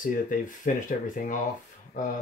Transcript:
See that they've finished everything off.